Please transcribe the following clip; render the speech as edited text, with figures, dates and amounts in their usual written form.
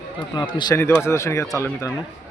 तर आपण शनिदेवाचं दर्शन घ्यायला चाललो मित्रांनो.